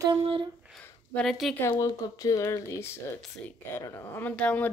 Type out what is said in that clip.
Download it. But I think I woke up too early, so it's like, I don't know. I'm gonna download.